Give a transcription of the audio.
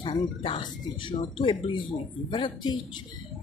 Fantastično. Tu je blizu i vrtić.